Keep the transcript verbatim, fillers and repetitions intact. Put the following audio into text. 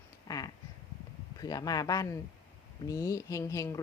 อ่า เผื่อมาบ้าน นี้เฮงเฮง